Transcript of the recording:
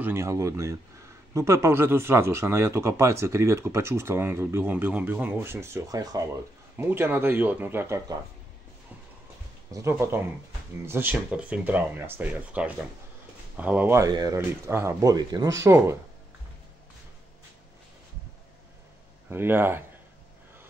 Не голодные. Ну, Пеппа уже тут сразу же, она, я только пальцы, креветку почувствовала, она тут бегом, бегом, бегом. В общем, все, хай хавают. Муть она дает, ну так как. Зато потом зачем-то фильтра у меня стоят в каждом. Голова и аэролифт. Ага, бобики, ну шо вы? Глянь.